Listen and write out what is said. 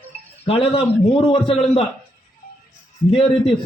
ಕಳೆದ 3 ವರ್ಷಗಳಿಂದ ಇದೇ ರೀತಿ.